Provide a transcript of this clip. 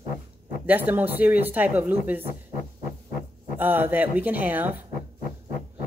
That's the most serious type of lupus that we can have.